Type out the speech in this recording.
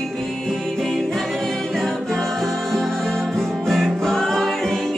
Meet in heaven above. We're parting.